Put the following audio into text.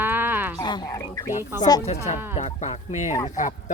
อ่ะ โอเคขอบคุณ ชัดๆจากปากแม่นะครับ